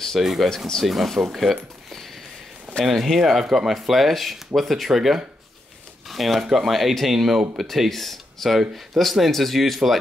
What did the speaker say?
So you guys can see my full kit. And in here I've got my flash with the trigger, and I've got my 18mm Batis. So this lens is used for like